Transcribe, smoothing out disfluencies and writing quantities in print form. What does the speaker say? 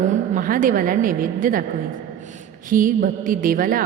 महादेवाला नैवेद्य दाखवी. ही भक्ती देवाला.